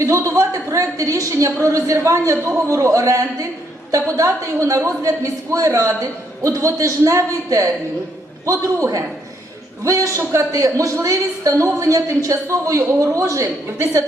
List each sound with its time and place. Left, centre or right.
0.0 s a woman's voice: right